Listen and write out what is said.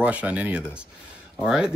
Rush on any of this. All right.